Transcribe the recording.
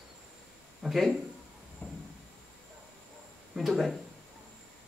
Ok? Muito bem.